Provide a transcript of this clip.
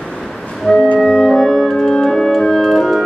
(no speech)